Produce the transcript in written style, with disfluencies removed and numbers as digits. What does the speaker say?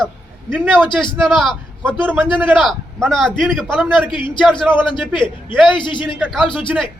నిన్నే వచ్చేసిందనా కొత్తూరు మంజన్న కూడా మన దీనికి పలమనేరుకి ఇన్ఛార్జ్ రావాలని చెప్పి ఏఐసిసిని ఇంకా కాల్స్ వచ్చినాయి.